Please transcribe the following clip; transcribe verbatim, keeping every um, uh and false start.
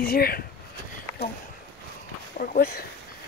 Easier to work with.